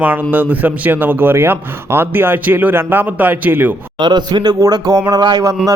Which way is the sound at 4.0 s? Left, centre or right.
Right.